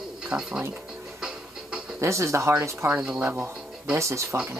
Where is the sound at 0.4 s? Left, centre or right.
Centre.